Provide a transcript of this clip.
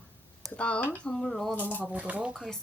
그 다음 선물로 넘어가 보도록 하겠습니다.